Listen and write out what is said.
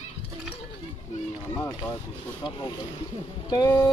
Mas tod kuv txhua rab hau ntawd teb.